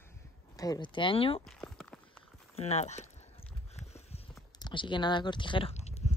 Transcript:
Pero este año, nada. Así que nada, cortijero.